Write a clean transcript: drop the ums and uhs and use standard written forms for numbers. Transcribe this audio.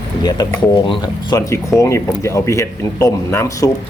เหลือแต่โครงครับ ส่วนซี่โครงนี่ผมจะเอาไปเฮ็ดเป็นต้มน้ำซุป